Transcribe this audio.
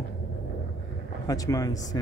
8万1000。